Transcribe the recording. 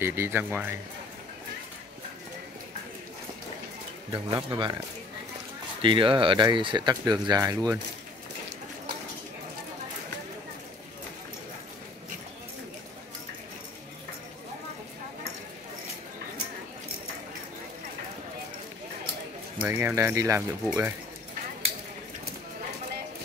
Để đi ra ngoài. Đông lắm các bạn ạ. Tí nữa ở đây sẽ tắc đường dài luôn. Mấy anh em đang đi làm nhiệm vụ đây.